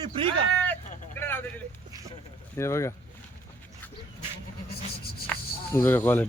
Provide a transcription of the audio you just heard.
हे बघा, हे बघा क्वालिटी.